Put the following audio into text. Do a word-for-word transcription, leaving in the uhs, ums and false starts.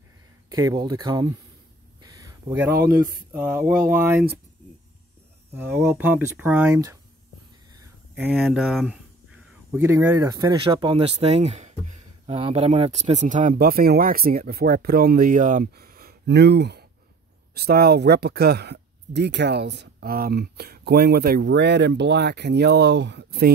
cable to come. But we got all new uh, oil lines. Uh, oil pump is primed, and um, we're getting ready to finish up on this thing. Uh, but I'm gonna have to spend some time buffing and waxing it before I put on the um, new style replica decals. Um, going with a red and black and yellow theme.